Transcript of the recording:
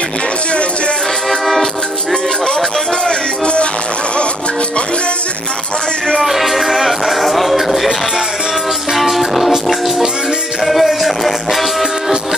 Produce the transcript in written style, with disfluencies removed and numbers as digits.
Na-eje eje obodo oyibo, onye si na ya. Mana ijebe ejebe.